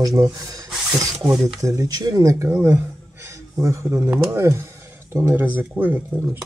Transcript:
Можна пошкодити лічильник, але виходу немає. Хто не ризикує, той.